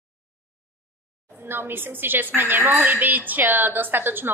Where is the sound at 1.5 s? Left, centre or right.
Right.